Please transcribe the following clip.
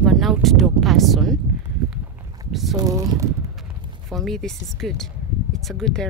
An outdoor person, so for me this is good. It's a good therapy.